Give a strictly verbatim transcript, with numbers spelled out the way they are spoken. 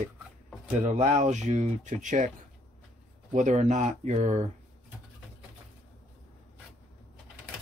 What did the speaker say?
That allows you to check whether or not your